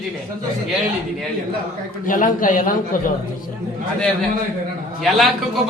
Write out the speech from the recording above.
ಹೇಳಿದ್ದೀನಿ, ಹೇಳಿದ್ದೀನಿ. ಯಲಹಂಕ, ಯಲಹಂಕ. ಅದೇ ಅದೇ, ಯಲಹಂಕಕ್ಕೂ.